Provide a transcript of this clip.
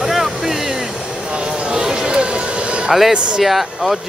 Alessia, oggi.